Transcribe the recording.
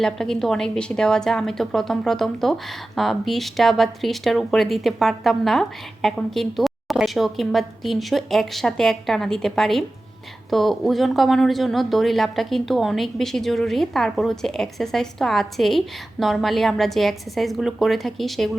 লাফটা কিন্তু অনেক বেশি দেওয়া যায়। আমি তো প্রথম প্রথম তো 20টা বা 30টার উপরে দিতে পারতাম না, এখন কিন্তু 200 কিংবা 300 একসাথে এক টানা দিতে পারি। তো ওজন কমানোর জন্য দড়ি লাফটা কিন্তু অনেক বেশি জরুরি। তারপর হচ্ছে এক্সারসাইজ তো আছেই, নর্মালি আমরা যে এক্সারসাইজগুলো করে থাকি সেগুলো।